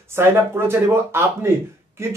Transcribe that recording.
sign up করেছেন এবং আপনি